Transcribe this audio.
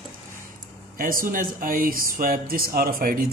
As soon as I swipe this RFID,